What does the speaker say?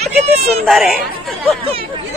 किती सुंदर आहे.